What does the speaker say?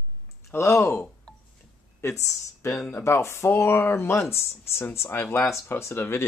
Hello! It's been about 4 months since I've last posted a video.